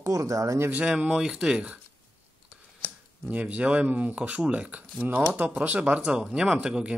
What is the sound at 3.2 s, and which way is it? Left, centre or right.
Speech, right.